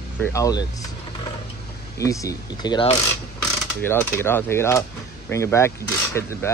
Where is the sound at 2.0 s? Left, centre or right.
Centre.